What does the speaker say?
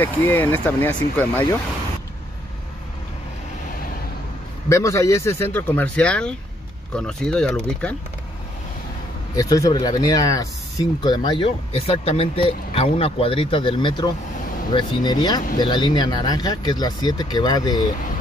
Aquí en esta avenida 5 de Mayo. Vemos ahí ese centro comercial conocido, ya lo ubican. Estoy sobre la avenida 5 de Mayo, exactamente a una cuadrita del metro Refinería de la línea naranja, que es la 7 que va de